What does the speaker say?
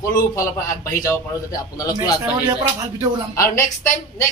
সকলো ফালৰ পৰা আগবাঢ়ি যাব পাৰোঁ, যাতে আপোনালোকেও আগবাঢ়ি যায়। ভাল ভিডিঅ' ওলাম। আৰু নেক্সট টাইম।